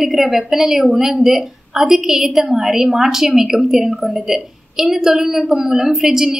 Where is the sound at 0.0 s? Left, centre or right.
Centre.